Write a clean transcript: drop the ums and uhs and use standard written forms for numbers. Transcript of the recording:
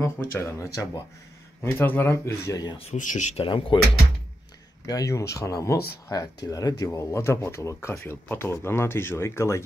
Joylargacha bor. Unitazlar ham o'zgargan, suv счетчик lar ham qo'yilgan. Bu yuvinish xonamiz, hayotliklari, devorlarda потолок, kafel, потолок lar natijali.